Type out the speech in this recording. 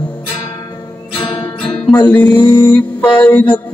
Malipay na.